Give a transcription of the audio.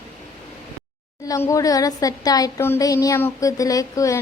എല്ലാം കൂടി ഇവിടെ സെറ്റായിട്ടുണ്ട്. ഇനി നമുക്ക് ഇതിലേക്ക്.